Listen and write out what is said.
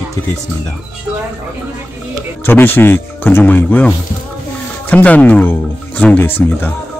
있게 되어 있습니다. 접이식 건조망이고요. 3단으로 구성되어 있습니다.